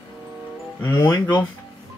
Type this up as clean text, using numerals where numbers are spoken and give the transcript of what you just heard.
Muito.